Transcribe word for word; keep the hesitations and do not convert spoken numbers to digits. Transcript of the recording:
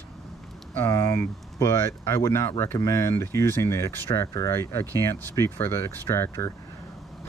Um, but I would not recommend using the extractor. I, I can't speak for the extractor.